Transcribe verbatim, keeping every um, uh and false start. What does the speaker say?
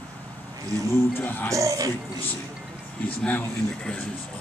And he moved to a higher frequency. He's now in the presence of